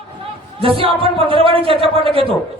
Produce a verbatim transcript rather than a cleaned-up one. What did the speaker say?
जशी आपण पंधरवाडी चर्चापाठ घेतो.